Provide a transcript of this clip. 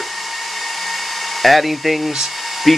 Adding things. Be